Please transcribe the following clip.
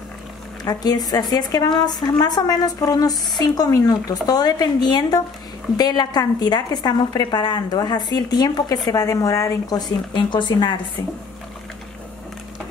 Aquí es, así es que vamos más o menos por unos 5 minutos, todo dependiendo de la cantidad que estamos preparando. Es así el tiempo que se va a demorar en cocinarse.